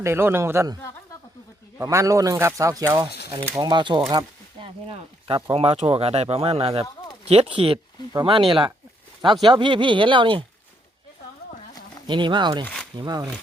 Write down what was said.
ได้โลหนึ่งท่าน ประมาณโลหนึ่งครับสาวเขียว อันนี้ของบาวโชครับ จ้าพี่น้อง ครับของบาวโชก็ได้ประมาณน่าจะ7 ขีดประมาณนี้แหละสาวเขียวพี่เห็นแล้วนี่ นี่มาเอานี่นี่มาเอานี่